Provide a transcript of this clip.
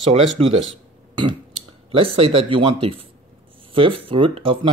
So let's do this. Let's say that you want the fifth root of